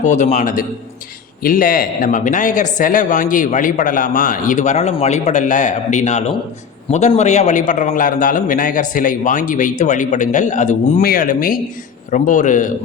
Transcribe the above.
போதுமானது. இல்லை நம்ம விநாயகர் சிலை வாங்கி வழிபடலாமா, இது வரலும் வழிபடலை அப்படின்னாலும் முதன்முறையாக வழிபடுறவங்களா இருந்தாலும் விநாயகர் சிலை வாங்கி வைத்து வழிபடுங்கள். அது உண்மையாலுமே ரொம்ப ஒரு